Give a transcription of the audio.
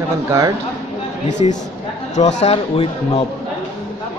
Guard. This is tosser with knob.